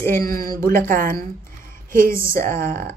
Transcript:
In Bulacan, his